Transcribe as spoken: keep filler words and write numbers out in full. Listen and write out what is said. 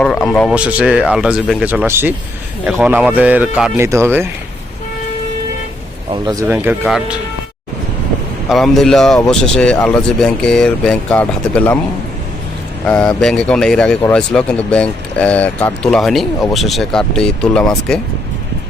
আমরা অবশেষে আলরাজি ব্যাংকে চলে আসছি। এখন আমাদের কার্ড নিতে হবে, আলরাজি ব্যাংকের কার্ড। আলহামদুলিল্লাহ, অবশেষে আলরাজি ব্যাংকের ব্যাংক কার্ড হাতে পেলাম। ব্যাংক অ্যাকাউন্ট এর আগে করা হয়েছিল, কিন্তু ব্যাংক কার্ড তোলা হয়নি। অবশেষে কার্ডটি তুললাম আজকে।